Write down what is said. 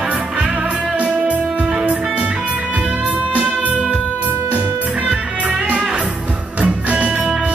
(no speech)